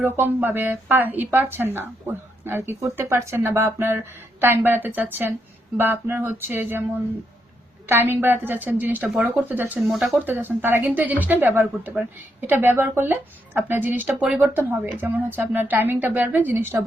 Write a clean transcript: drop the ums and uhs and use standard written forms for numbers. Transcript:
রকম ভাবে পারছেন না আর কি, করতে পারছেন না, বা আপনার টাইম বাড়াতে চাচ্ছেন, বা আপনার হচ্ছে যেমন টাইমিং বাড়াতে চাচ্ছেন, জিনিসটা বড় করতে চাচ্ছেন, মোটা করতে চাচ্ছেন, তারা কিন্তু এই জিনিসটা ব্যবহার করতে পারেন। এটা ব্যবহার করলে আপনার জিনিসটা পরিবর্তন হবে, যেমন হচ্ছে আপনার টাইমিংটা বাড়বে, জিনিসটা।